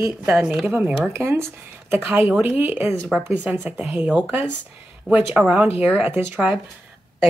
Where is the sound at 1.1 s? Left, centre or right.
Right.